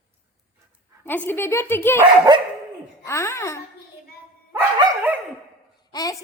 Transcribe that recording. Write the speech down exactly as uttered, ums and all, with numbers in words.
Ashley baby ഒറ്റയ്ക്ക്. ആ. Ashley.